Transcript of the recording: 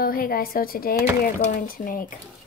So hey guys, so today we are going to make